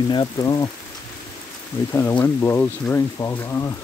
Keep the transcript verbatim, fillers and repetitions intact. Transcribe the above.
Napped at all. Every time the wind blows, the rain falls on it.